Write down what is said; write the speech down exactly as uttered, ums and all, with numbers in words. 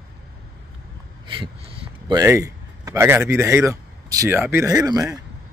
But hey, if I gotta be the hater, shit, I be the hater, man.